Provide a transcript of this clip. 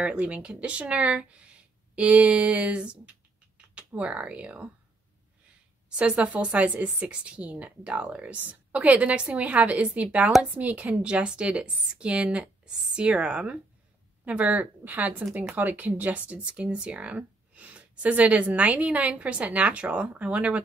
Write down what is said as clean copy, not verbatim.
Leave-in conditioner is, where are you? Says the full size is $16. Okay, the next thing we have is the BalanceMe Congested Skin Serum. Never had something called a congested skin serum. Says it is 99% natural. I wonder what